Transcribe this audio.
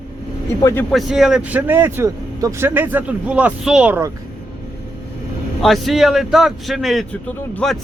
І потім посіяли пшеницю, то пшениця тут була 40. А сіяли так пшеницю, то тут 20.